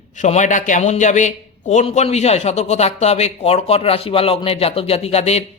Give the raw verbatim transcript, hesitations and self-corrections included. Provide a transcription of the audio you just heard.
সময়টা কেমন যাবে, কোন কোন বিষয়ে সতর্ক থাকতে হবে কর্কট রাশি বা লগ্নের জাতক জাতিকাদের।